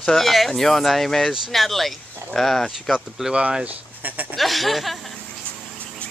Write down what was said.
Yes. And your name is? Natalie. Ah, she got the blue eyes. Yeah.